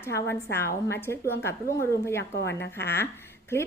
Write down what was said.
ชาววันเสาร์มาเช็คดวงกับรุ่งอรุณพยากรณ์นะคะ คลิป